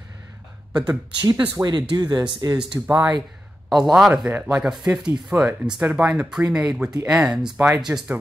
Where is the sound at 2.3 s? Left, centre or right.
Right.